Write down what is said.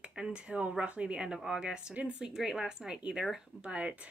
until roughly the end of August. I didn't sleep great last night either, but